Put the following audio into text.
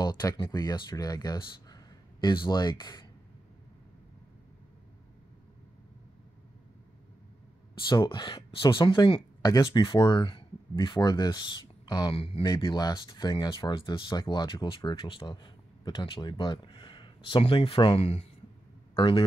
Well, technically yesterday, I guess, is like, so something, I guess, before this, maybe last thing as far as this psychological spiritual stuff, potentially, but something from earlier.